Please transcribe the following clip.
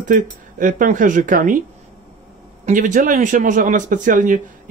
Pęcherzykami. Nie wydzielają się może one specjalnie.